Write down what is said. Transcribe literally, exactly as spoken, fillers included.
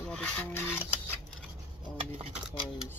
A lot of times, only because.